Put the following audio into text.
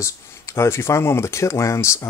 If you find one with a kit lens,